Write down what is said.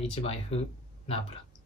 1番 F ナープラ。